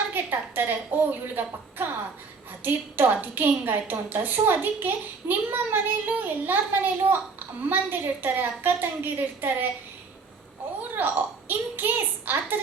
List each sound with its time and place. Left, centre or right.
0.1 s a woman's voice: right
10.9 s a woman's voice: right